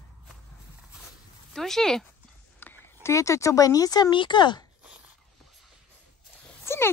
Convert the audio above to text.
Tuși, tu ești o ciobăniță mică? Ține.